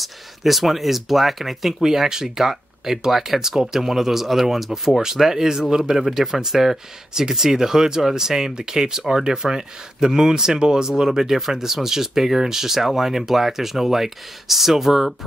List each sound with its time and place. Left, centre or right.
0.0 s speech: centre
7.2 s speech: centre
11.1 s speech: centre